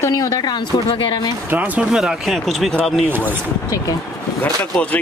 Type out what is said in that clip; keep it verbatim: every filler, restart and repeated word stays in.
तो नहीं होता ट्रांसपोर्ट वगैरह में? ट्रांसपोर्ट में रखे हैं, कुछ भी ख़राब नहीं होगा इसमें, ठीक है। घर तक पहुंचने।